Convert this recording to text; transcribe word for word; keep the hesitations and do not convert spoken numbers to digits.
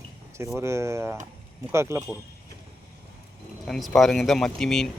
சரி, ஒரு முக்கால் கிலோ போடும். ஃப்ரெண்ட்ஸ் பாருங்கள், இந்த மத்தி மீன்.